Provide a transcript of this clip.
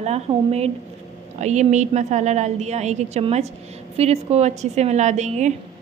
Homemade, और ये meet मसाला डाल दिया एक एक चम्मच। फिर इसको अच्छे से मिला देंगे।